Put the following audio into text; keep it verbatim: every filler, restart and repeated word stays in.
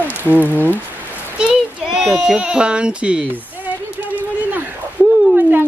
Mm-hmm. Look at your panties. Ebintu ebimulina.